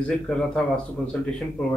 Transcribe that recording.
Visit कर रहा था, वास्तु कंसल्टेशन प्रोवाइड।